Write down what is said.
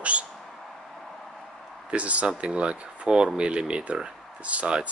This is something like 4 millimeter, the sides.